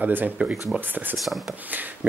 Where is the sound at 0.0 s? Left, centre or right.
Right.